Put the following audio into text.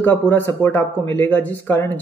का पूरा सपोर्ट आपको मिलेगा, जिस कारण।